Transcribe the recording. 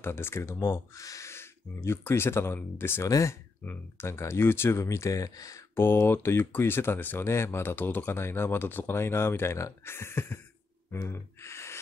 たんですけれども、ゆっくりしてたんですよね。なんか YouTube 見て、ぼーっとゆっくりしてたんですよね。まだ届かないな、まだ届かないな、みたいな。うん。